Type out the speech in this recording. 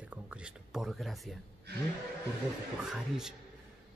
Con Cristo, por gracia, ¿no? Por gozo, por charis.